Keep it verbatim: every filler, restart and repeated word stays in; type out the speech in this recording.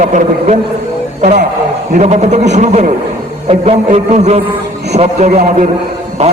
আপনারা দেখবেন তারা নিরাপত্তা থেকে শুরু করে একদম এ টু জেড সব জায়গায় আমাদের।